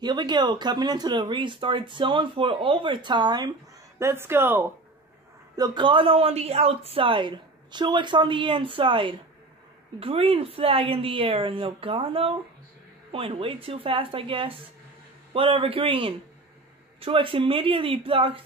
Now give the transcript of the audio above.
Here we go, coming into the restart zone for overtime. Let's go. Logano on the outside. Truex on the inside. Green flag in the air, and Logano going way too fast, I guess. Whatever, green. Truex immediately blocks.